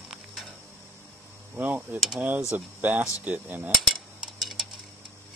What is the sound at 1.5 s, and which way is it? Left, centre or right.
Speech, right.